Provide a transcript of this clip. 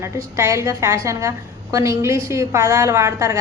అన్నట్టు స్టైల్గా, ఫ్యాషన్గా కొన్ని ఇంగ్లీష్ పదాలు వాడతారు.